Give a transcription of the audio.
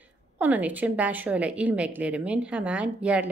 Onun için ben şöyle ilmeklerimin hemen yerlerine